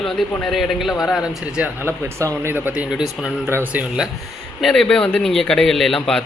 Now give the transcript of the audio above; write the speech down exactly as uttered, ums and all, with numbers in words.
வந்து இப்போ நிறைய இடங்களில் வர ஆரம்பிச்சிருச்சு. அதனால் பெருசாக ஒன்றும் இதை பற்றி இன்ட்ரடியூஸ் பண்ணணுன்ற அவசியம் இல்லை. நிறைய பேர் வந்து நீங்கள் கடைகள்ல எல்லாம் பார்த்து.